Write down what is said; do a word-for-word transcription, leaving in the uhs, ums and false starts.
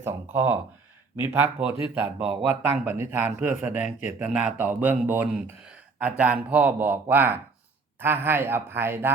สองข้อ มีพระโพธิสัตว์บอกว่าตั้งปณิธานเพื่อแสดงเจตนาต่อเบื้องบน อาจารย์พ่อบอกว่า ถ้าให้อภัยได้